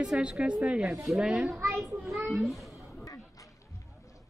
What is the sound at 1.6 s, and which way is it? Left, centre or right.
Speech, right.